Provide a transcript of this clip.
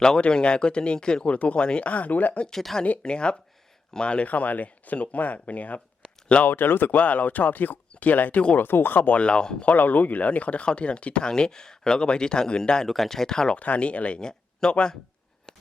เราก็จะเป็นไงก็จะนิ่งขึ้นคู่ต่อสู้เข้ามาตรงนี้รู้แล้วเอ้ยใช้ท่านี้นี่ครับ มาเลยเข้ามาเลยสนุกมากเป็นไงครับ เราจะรู้สึกว่าเราชอบที่อะไรที่คู่ต่อสู้เข้าบอลเรา เพราะเรารู้อยู่แล้วนี่เขาจะเข้าที่ทางทิศทางนี้ เราก็ไปทิศทางอื่นได้โดยการใช้ท่าหลอกท่านี้อะไรอย่างเงี้ยนกปะ